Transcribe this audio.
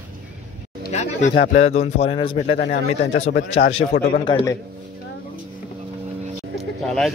इथे आपल्याला दोन फॉरेनर्स भेटलेत आणि आम्ही त्यांच्यासोबत 400 फोटो पण काढले.